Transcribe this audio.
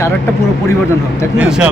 আর একটা পুরো পরিবর্তন হোক, তাই না?